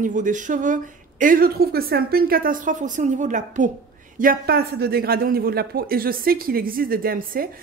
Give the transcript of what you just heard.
Niveau des cheveux. Et je trouve que c'est un peu une catastrophe aussi au niveau de la peau. Il n'y a pas assez de dégradé au niveau de la peau. Et je sais qu'il existe des DMC.